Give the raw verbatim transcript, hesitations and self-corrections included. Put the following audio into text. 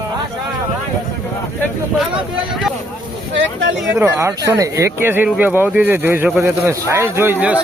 મિત્રો, આઠસો ને એક્યાસી રૂપિયા ભાવ થયો છે. જોઈ શકો છો તમે, સાઈઝ જોઈ લો.